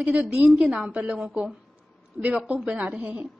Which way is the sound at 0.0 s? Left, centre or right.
Right.